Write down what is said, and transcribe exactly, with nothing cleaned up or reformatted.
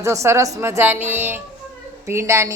જો સરસ મજાની ભીંડાની.